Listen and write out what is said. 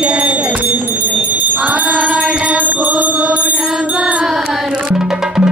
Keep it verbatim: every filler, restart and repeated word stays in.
ಆಡ ಹೋಗೋಣ ಬಾರೋ.